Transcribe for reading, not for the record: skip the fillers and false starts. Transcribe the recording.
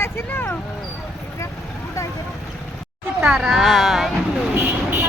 Chinnu. Sithara.